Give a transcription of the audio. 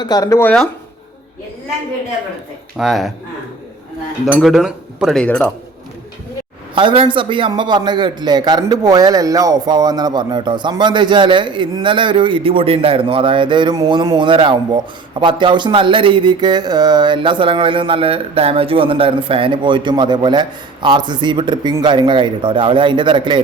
Current പോയാ? എല്ലാം കേടാ ഇവിടുത്തെ. ആ. അതാണ്. എന്താ കേട്ടാണ്? ഇപ്പം റെഡി ചെയ്തു കേട്ടോ. ഹായ് ഫ്രണ്ട്സ്, അപ്പോൾ ഈ അമ്മ പറഞ്ഞ കേട്ടില്ലേ, കറണ്ട് പോയാൽ എല്ലാം ഓഫ് ആവാന്നാണ് പറഞ്ഞത് കേട്ടോ. സംഭവം എന്താ വെച്ചാൽ ഇന്നലെ ഒരു ഇടിപൊടി ഉണ്ടായിരുന്നു. അതായത് ഒരു 3-3:30 ആകുമ്പോൾ. അപ്പോൾ അത്യാവശ്യം നല്ല രീതിക്ക് എല്ലാ സ്ഥലങ്ങളിലും നല്ല ഡാമേജ് വന്നിട്ടുണ്ടായിരുന്നു. ഫാന് പോയിട്ടും അതേപോലെ RCCB ട്രിപ്പിങ്ങും കാര്യങ്ങളൊക്കെ ആയിട്ട് കേട്ടോ. രാവിലെ അതിന്റെ തിരക്കിലായിരുന്നു.